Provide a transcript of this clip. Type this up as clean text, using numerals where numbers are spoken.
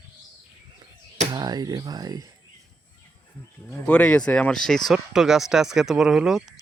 ভাই রে ভাই, পড়ে গেছে আমার সেই ছোট্ট গাছটা, আজকে এত বড় হলো।